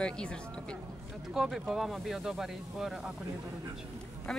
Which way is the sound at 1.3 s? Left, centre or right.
Centre.